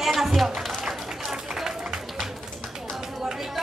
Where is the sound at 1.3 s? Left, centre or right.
Centre.